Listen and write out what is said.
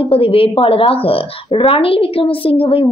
வேட்பாளராக ரணில் விக்ரமசிங்கவை.